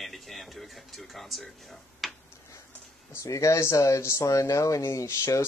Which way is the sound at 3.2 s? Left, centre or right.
Left.